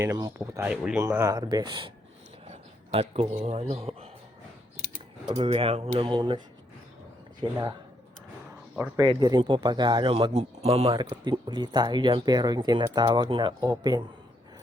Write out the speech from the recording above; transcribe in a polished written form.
Naman po tayo uling ma-harvest. At kung ano, pababayaan ko na muna sila. Or pwede rin po pag ano, magmamarkot din ulit tayo dyan, pero yung tinatawag na open.